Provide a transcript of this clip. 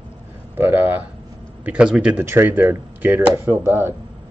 But because we did the trade there, Gator, I feel bad.